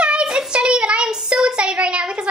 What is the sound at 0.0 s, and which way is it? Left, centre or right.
A child's voice, centre.